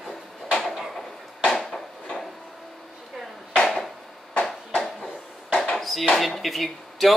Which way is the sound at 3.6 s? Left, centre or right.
Centre.